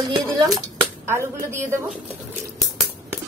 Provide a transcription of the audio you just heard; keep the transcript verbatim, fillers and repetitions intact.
দিয়ে দিলাম, আলুগুলো দিয়ে দেবো।